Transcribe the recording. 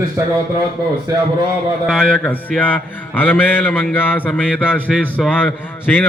గోత్రోద్భవస్య పురోపదాయకస్య అలమేలమంగా Sametha Shri.